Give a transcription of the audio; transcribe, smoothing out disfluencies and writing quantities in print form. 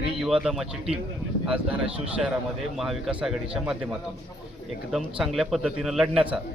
युवा दमाची टीम आज धाराशिव शहरामध्ये महाविकास आघाडीच्या माध्यमातून एकदम चांगल्या पद्धतीनं लढण्याचा.